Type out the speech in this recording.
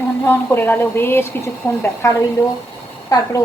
ঝনঝন করে গেল, বেশ কিছুক্ষণ ব্যথা রইলো। তারপরে।